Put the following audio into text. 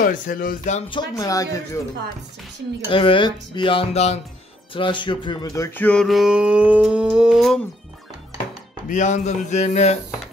Görsel Özlem, çok Bak şimdi merak ediyorum. Fatih'cim, şimdi görürsün. Bak şimdi. Evet, bir yandan tıraş köpüğümü döküyorum. Bir yandan üzerine.